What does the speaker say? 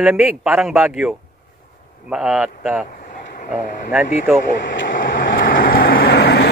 Malamig, parang Baguio. At nandito ako.